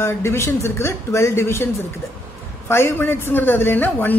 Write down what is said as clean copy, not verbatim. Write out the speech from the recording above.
Divisions இருக்குது? 12 divisions இருக்குது. 5 மினிட்ஸுங்கிறது அதில் என்ன? 1.